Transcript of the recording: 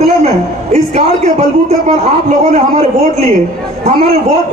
में इस कार्ड के बलबूते पर आप लोगों ने हमारे वोट लिए, हमारे वोट।